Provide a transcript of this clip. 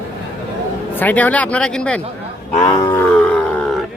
সাইডে হলে আপনারা কিনবেন?